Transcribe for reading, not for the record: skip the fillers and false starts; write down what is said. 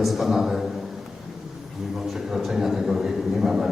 Doskonale, mimo przekroczenia tego wieku, nie ma.